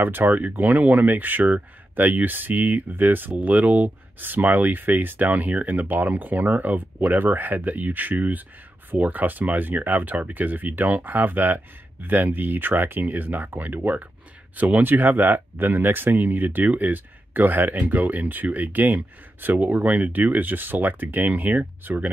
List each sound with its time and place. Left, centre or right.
0.0 s speech: right